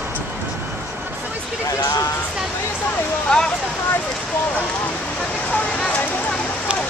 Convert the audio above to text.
So it's going to be short to stand.